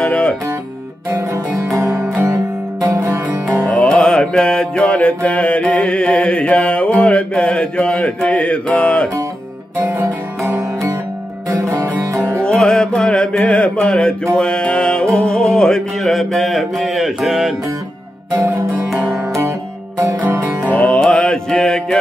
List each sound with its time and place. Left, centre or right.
0.0 s music: centre
1.1 s music: right
3.7 s mantra: centre
9.8 s music: right
12.4 s mantra: centre
18.9 s music: centre
20.6 s music: centre